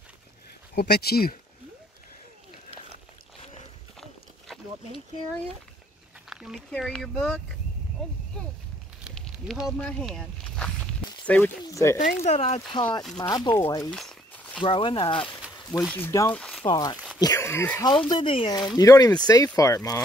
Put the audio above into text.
What about you? You want me to carry it? You want me to carry your book? You hold my hand. Say what you say. The thing that I taught my boys growing up was you don't fart. You hold it in. You don't even say fart, Mom.